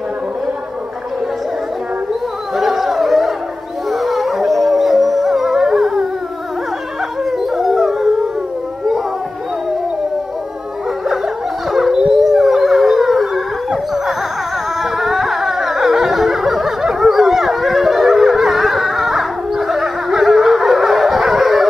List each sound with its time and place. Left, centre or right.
2.5 s a sound: centre
3.9 s howl: centre
7.2 s howl: centre
11.7 s a sound: centre
12.2 s howl: centre
13.7 s dog: centre